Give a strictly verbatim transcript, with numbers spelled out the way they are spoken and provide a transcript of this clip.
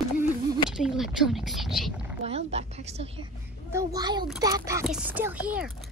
To the electronics section. Wild backpack still here? The wild backpack is still here.